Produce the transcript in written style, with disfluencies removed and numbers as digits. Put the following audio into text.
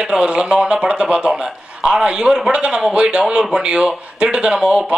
அவர் சொன்ன உடனே படத்தை பார்த்தோன்னே. ஆனா இவர் படத்தை நம்ம போய் டவுன்லோட் பண்ணியோ திருட்டுத்தனமோ.